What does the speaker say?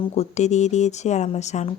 করতে দিয়ে দিয়েছে আর আমার স্নান।